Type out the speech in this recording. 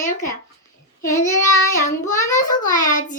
이렇게요. 얘들아, 양보하면서 가야지.